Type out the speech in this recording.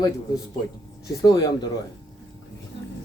Господь. Щасливої вам дороги.